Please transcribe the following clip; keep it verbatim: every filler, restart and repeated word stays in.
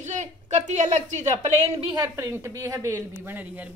कति अलग चीज है, प्लेन भी है, प्रिंट भी है, बेल भी बन रही है।